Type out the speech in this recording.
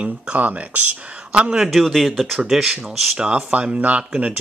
Comics. I'm going to do the traditional stuff. I'm not going to